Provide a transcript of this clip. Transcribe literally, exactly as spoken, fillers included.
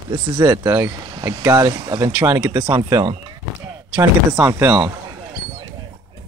This is it, Doug. I got it. I've been trying to get this on film. Trying to get this on film.